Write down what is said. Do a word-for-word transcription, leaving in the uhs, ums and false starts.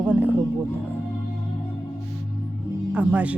Роботах. А майже